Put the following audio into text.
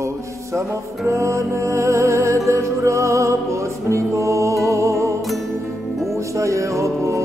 Još samo Frane dežura pod smrikom, pušta je.